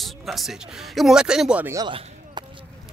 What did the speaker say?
Cacete. E o moleque tá indo embora, hein? Olha lá.